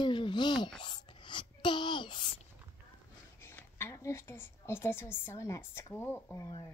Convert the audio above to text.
Do this. This. I don't know if this was sewn at school or.